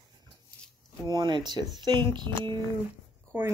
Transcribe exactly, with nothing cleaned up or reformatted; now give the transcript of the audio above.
Wanted to thank you, Coin.